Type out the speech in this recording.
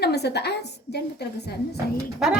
Naman sa taas. Diyan mo talaga sa ano, sa hig. Para.